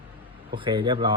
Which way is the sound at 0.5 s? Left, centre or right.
Centre.